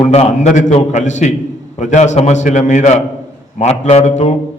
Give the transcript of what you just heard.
అందరితో కలిసి ప్రజా సమస్యల మీద మాట్లాడుతూ.